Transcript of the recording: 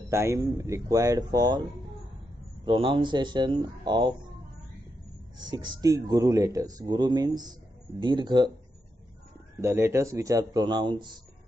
Time required for pronunciation of 60 Guru letters. Guru means Dirgha, the letters which are pronounced.